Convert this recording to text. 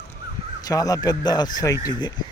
చాలా పెద్ద సైట్ ఇది.